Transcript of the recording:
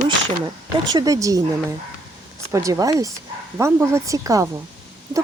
Та чудодійними. Сподіваюсь, вам було цікаво. До